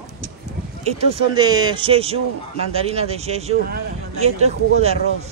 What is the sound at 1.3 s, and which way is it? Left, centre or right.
Speech, centre.